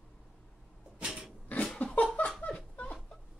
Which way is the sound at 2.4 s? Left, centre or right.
Left.